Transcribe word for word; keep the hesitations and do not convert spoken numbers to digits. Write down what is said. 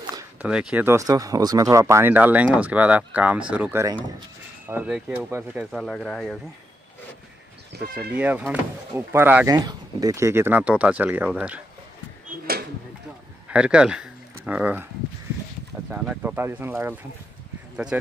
तो देखिए दोस्तों उसमें थोड़ा पानी डाल लेंगे, उसके बाद आप काम शुरू करेंगे। और देखिए ऊपर से कैसा लग रहा है अभी। तो चलिए अब हम ऊपर आ गए। देखिए कितना तोता चल गया उधर हरकल, अचानक तोता जैसा लागल था। तो चलिए।